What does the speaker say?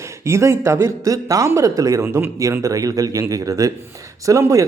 இதை தவிர்த்து தாம்பரத்தில் இருந்தும் 2 ரயில்கள் இயங்குகிறது. சிலம்பு.